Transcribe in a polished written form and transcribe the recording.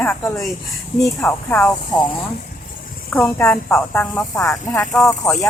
นะคะก็เลยมีข่าวคราวของ โครงการเป๋าตังมาฝากนะคะ ก็ขอย้ำ